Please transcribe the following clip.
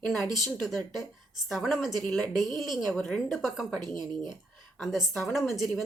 In addition to that ஸ்தவன மஞ்சரியில் டெய்லிங்க ஒரு 2 பக்கம் படிங்க. நீங்கள் அந்த ஸ்தவன மஞ்சரி.